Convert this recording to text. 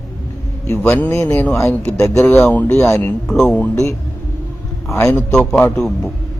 ఇవన్నీ నేను ఆయనకి దగ్గరగా ఉండి, ఆయన ఇంట్లో ఉండి, ఆయనతో పాటు.